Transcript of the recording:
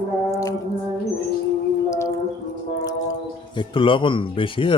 একটু লবণ বেশি।